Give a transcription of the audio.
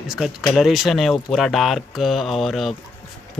इसका कलरेशन है वो पूरा डार्क और।